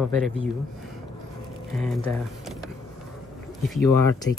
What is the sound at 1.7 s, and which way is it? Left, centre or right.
Speech, centre.